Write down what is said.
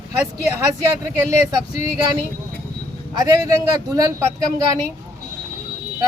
హజ్ యాత్రకు వెళ్ళే సబ్సిడీ కానీ, అదేవిధంగా దుల్హన్ పథకం కానీ.